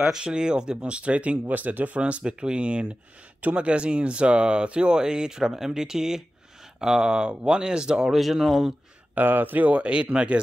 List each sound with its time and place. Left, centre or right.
0.1 s speech: centre
8.2 s speech: centre
9.1 s speech: right